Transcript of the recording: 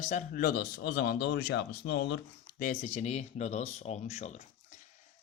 Lodos. O zaman doğru cevabımız ne olur? D seçeneği lodos olmuş olur.